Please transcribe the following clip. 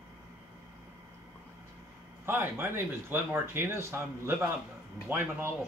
Hi, my name is Glenn Martinez. I live out in Waimanalo,